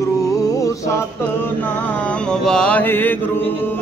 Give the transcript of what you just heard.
Satnam Waheguru.